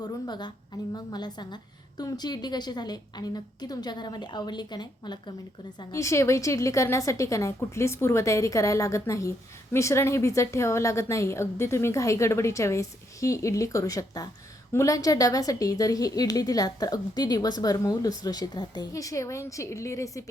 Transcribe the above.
करून बघा आणि मग मला सांगा तुमची इडली कशी झाली आणि नक्की तुमच्या घरामध्ये आवडली का नाही मला कमेंट करून सांगा. ही शेवईची इडली करण्यासाठी का नाही कुठलीच पूर्वतयारी करायला लागत नाही, मिश्रण हे भिजत ठेवावं लागत नाही. अगदी तुम्ही घाई गडबडीच्या वेळेस ही इडली करू शकता. मुलांच्या डब्यासाठी जर ही इडली दिलात तर अगदी दिवसभर मऊ लुसलुशीत राहते. ही शेवयांची इडली रेसिपी.